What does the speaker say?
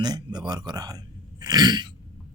ব্যবহার করা হয়।